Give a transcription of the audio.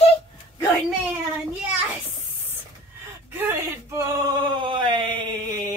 Good man, yes. Good boy.